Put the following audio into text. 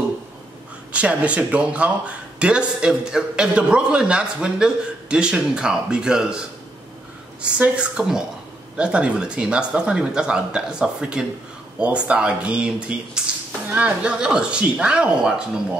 Championship don't count. This, if the Brooklyn Nets win this, this shouldn't count because 6, come on. That's not even a team. That's not even, that's a freaking all-star game team. Y'all cheat. I don't watch no more.